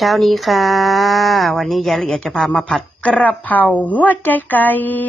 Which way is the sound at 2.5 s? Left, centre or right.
Left.